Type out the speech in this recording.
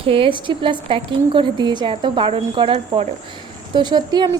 খেয়ে এসেছি, plus packing করে দিয়েছে এত বারণ করার পরেও। তো সত্যি আমি।